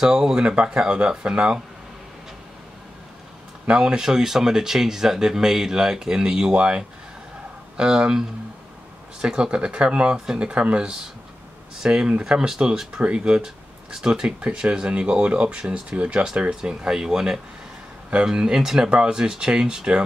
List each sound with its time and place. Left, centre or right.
0.0 s speech: centre
3.6 s speech: centre